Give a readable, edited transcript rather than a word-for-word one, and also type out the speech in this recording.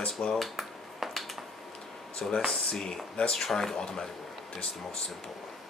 As well. So let's see. Let's try the automatic one. This is the most simple one.